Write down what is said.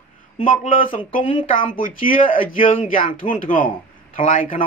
មកលើសង្គមកម្ពុជាយើងយ៉ាងធ្ងន់ធ្ងរ។ ថ្លែងក្នុង